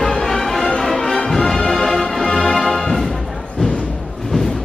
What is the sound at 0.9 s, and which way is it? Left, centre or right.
Music, centre.